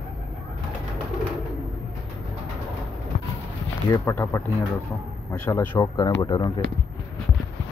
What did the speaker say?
ये पट्टा पट्टी है दोस्तों, माशाल्लाह शौक करें बटेरों के।